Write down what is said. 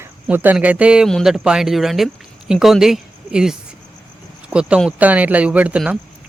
మొత్తానికైతే ముందటి పాయింట్ చూడండి. ఇంకా ఉంది, ఇది కొత్త ఉత్తగానే ఇట్లా చూపెడుతున్నాం.